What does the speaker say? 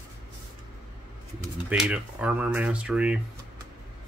Beta Armor Mastery.